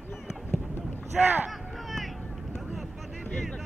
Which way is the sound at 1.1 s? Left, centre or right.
Centre.